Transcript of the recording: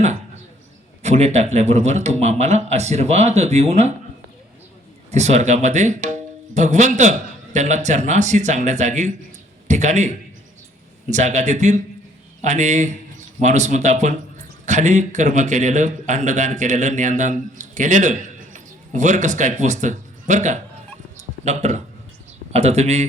ना, फुले टाकल्याबरोबर तो मामाला आशीर्वाद देऊन ते स्वर्गामध्ये भगवंत त्यांना चरणाशी चांगल्या जागी ठिकाणी जागा देतील. आणि माणूस म्हणतो, आपण खाली कर्म केलेलं, अन्नदान केलेलं, ज्ञानदान केलेलं वर कसं काय पोचतं बरं का डॉक्टर? आता तुम्ही.